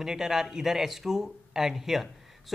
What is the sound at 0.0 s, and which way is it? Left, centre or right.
Speech, centre.